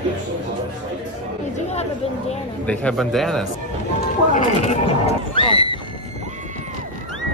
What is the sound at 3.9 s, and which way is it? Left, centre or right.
Speech, left.